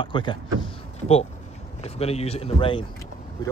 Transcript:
Quicker. But if we're going to use it in the rain, we don't.